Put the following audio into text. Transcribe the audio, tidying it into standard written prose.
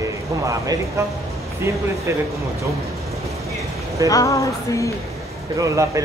Como América siempre se ve como zombie. Pero, Ah, sí. Pero la